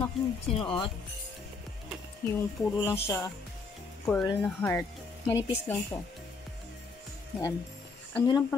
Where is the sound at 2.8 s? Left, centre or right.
Centre.